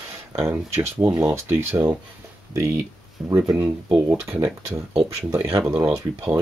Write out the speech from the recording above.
And just one last detail, the ribbon board connector option that you have on the Raspberry Pi.